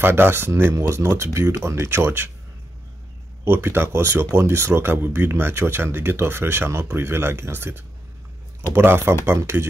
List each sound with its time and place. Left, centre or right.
0.0 s speech: right
3.4 s speech: right